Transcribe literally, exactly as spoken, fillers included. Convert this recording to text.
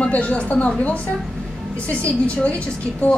Опять же, останавливался, и соседний человеческий, то.